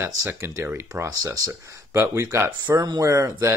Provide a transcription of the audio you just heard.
That secondary processor. But we've got firmware that